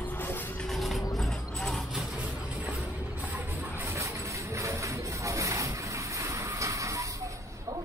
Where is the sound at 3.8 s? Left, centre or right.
Right.